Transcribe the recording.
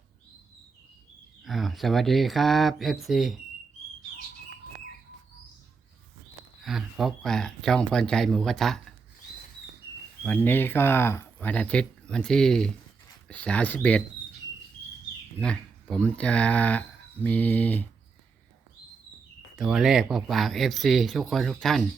สวัสดีครับ FC พบกับช่องพรชัยหมูกระทะ วันนี้ก็วันอาทิตย์วันที่ 31นะ ผมจะมีตัวเลขมาฝาก FC ทุกคนทุกท่าน